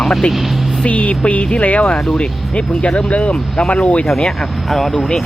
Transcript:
พลาสติก 4 ปีที่แล้วอ่ะดูดินี่เพิ่งจะเริ่มเรามาโรยแถวเนี้ยอ่ะเอามาดูนี่